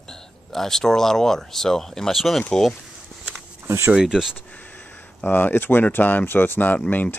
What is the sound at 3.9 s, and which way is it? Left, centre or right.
Speech, centre.